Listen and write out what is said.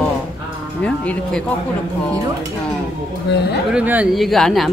예? 이렇게 거꾸로 커. 뒤로? 어. 왜? 그러면 이거 안에 안.